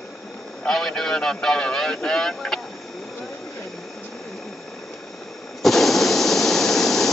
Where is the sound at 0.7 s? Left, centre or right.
Centre.